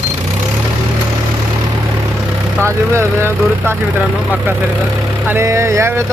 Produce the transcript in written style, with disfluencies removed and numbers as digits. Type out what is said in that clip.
तास दोन तास आहे मित्रांनो मक्का सरीचा. आणि यावेळेस.